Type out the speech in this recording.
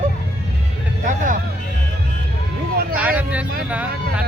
స్నానం చేస్తున్నా.